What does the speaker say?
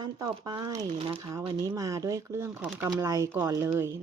ต่อไปนะคะ วันนี้มาด้วยเรื่องของกำไลก่อนเลย